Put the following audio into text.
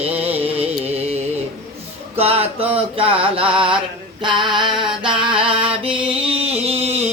কত কালার কাদাবি।